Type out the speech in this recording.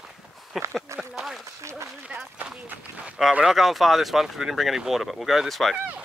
All right, we're not going far this one because we didn't bring any water, but we'll go this way.